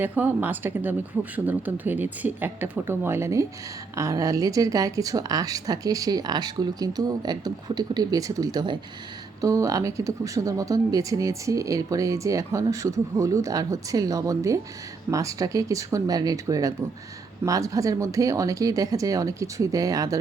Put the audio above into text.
দেখো মাছটা কিন্তু আমি খুব সুন্দর মতন ধুয়ে নিচ্ছি, একটা ফোটো ময়লা নেই। আর লেজের গায়ে কিছু আঁশ থাকে, সেই আঁশগুলো কিন্তু একদম খুঁটে খুঁটে বেছে তুলতে হয়। তো আমি কিন্তু খুব সুন্দর মতন বেছে নিয়েছি। এরপরে এই যে এখন শুধু হলুদ আর হচ্ছে লবণ দিয়ে মাছটাকে কিছুক্ষণ ম্যারিনেট করে রাখবো। মাছ ভাজার মধ্যে অনেকেই দেখা যায় অনেক কিছুই দেয়, আদা।